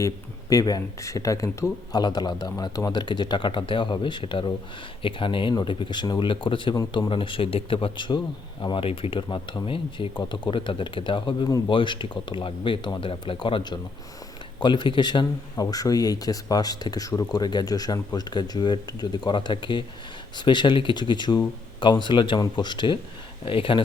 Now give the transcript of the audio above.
Pay band সেটা কিন্তু আলাদা আলাদা, মানে তোমাদেরকে যে টাকাটা দেওয়া হবে সেটারও এখানে নোটিফিকেশানে উল্লেখ করেছে এবং তোমরা নিশ্চয়ই দেখতে পাচ্ছ আমার এই ভিডিওর মাধ্যমে যে কত করে তাদেরকে দেওয়া হবে এবং বয়সটি কত লাগবে তোমাদের অ্যাপ্লাই করার জন্য। কোয়ালিফিকেশান অবশ্যই এইচএস পাস থেকে শুরু করে graduation, post graduate যদি করা থাকে, স্পেশালি কিছু কিছু কাউন্সিলর যেমন পোস্টে এখানে।